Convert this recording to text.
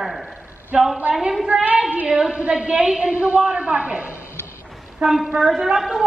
Don't let him drag you to the gate and to the water bucket. Come further up the